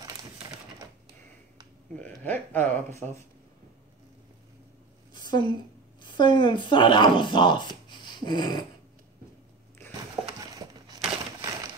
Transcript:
The heck? Oh, applesauce. Something inside applesauce.